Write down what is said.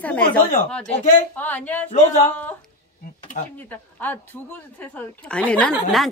구글 번역. 아, 네. 오케이? 아, 안녕하세요. 로자. 입니다. 아, 두 곳에서 아니, 난.